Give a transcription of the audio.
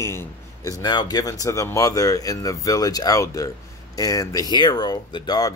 Is now given to the mother and the village elder. And the hero, the dog.